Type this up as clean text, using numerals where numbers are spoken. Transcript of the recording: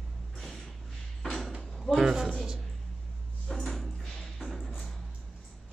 Perfect.